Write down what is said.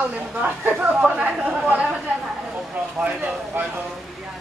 လည်းမသွားပေါ်လည်းမတက်နိုင် Opera Bible.